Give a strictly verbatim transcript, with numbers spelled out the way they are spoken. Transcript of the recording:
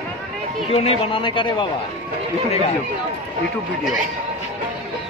Video नहीं बनाने का रे बाबा। YouTube video, YouTube video.